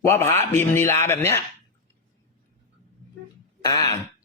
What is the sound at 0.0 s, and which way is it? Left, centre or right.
Speech, centre.